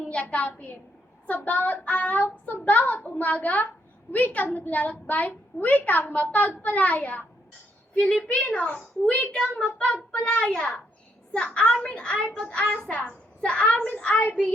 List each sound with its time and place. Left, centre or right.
0.1 s a woman's voice: left
8.3 s a child's voice: centre
9.3 s a child's voice: centre